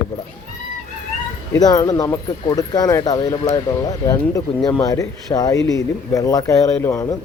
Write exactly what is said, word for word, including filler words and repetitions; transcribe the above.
ഇതാണ് നമുക്ക് കൊടുക്കാനായിട്ട് അവൈലബിൾ ആയിട്ടുള്ള രണ്ട് കുഞ്ഞന്മാർ. ഷായിലിയിലും വെള്ളക്കയറയിലുമാണ്.